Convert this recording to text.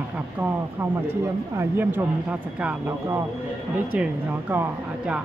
ครับก็เข้ามาเยี่ยมชมนิทรรศการแล้วก็ได้เจอเนาะก็อาจจะ